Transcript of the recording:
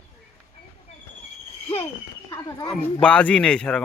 বাজি নেই সেরকম।